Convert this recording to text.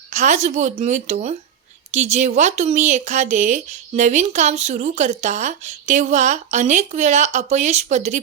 हाच बोध मिळतो की जेव्हा तुम्ही एखादे नवीन काम सुरू करता तेव्हा अनेक वेळा अपयश पदरी.